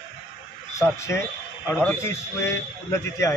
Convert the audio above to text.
738वे पुण्यतिथी आहे.